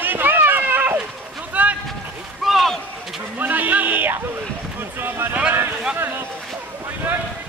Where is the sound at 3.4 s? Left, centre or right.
Right.